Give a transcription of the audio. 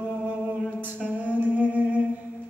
올 테니.